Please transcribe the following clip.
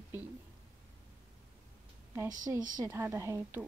笔，来试一试它的黑度。